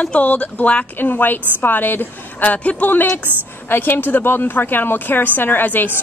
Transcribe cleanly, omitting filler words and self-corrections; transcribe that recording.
Month-old black and white spotted pit bull mix. I came to the Baldwin Park Animal Care Center as a